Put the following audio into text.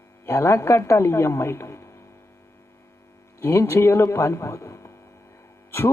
ఎలా కట్టాలి ఈఎంఐలు? ఏం చేయాలో పాలిపోదు.